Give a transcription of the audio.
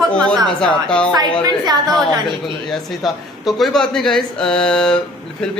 और मज़ा आता, एक्साइटमेंट ज़्यादा हो जानी थी। ऐसे ही था। तो कोई बात नहीं गाइस, फिर भी।